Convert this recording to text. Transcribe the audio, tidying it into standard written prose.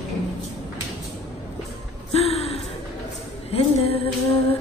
Hello.